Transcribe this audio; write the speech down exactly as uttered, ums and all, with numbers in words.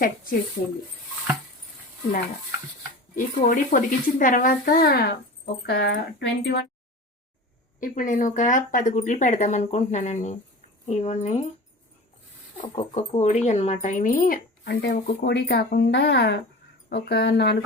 Set చేసేయండి ఇలాగా. ఈ కోడి పొదిగించిన తర్వాత ఒక ట్వంటీ వన్. ఇప్పుడు నేను ఒక పది గుడ్లు పెడదాం అనుకుంటున్నానండి. ఇవన్నీ ఒక్కొక్క కోడి అనమాట. ఇవి అంటే ఒక్క కోడి కాకుండా ఒక నాలుగు.